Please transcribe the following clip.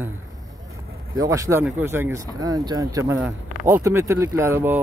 Yog'ochlarni ko'rsangiz ancha ancha mana 6 metrliklari bor.